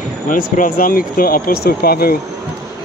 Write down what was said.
No ale sprawdzamy, kto apostoł Paweł.